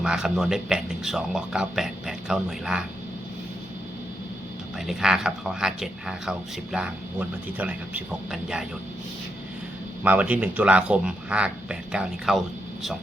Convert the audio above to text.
มาคำนวณได้ 812 ออก 98 8 เข้าหน่วยล่าง ต่อไปเลข 5 ครับเข้า 57 5 เข้า 10 ล่าง งวดวันที่เท่าไหร่ครับ 16 กันยายน มาวันที่ 1 ตุลาคม 589 นี่เข้า 2